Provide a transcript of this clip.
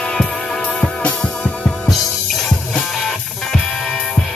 (no speech)